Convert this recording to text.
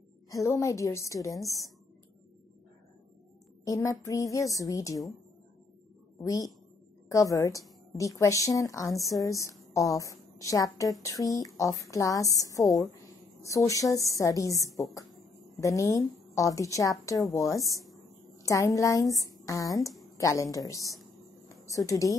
Hello my dear students. In my previous video, we covered the question and answers of chapter 3 of class 4 Social Studies book. The name of the chapter was Timelines and Calendars. So today